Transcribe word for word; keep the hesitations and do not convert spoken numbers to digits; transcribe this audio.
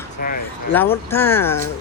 ใช่ แล้วถ้า